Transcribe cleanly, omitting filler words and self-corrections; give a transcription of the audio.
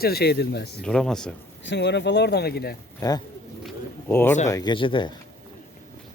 Şey edilmez. Duramazsın. Şimdi ona falan orada mı yine? He? O orada gecede.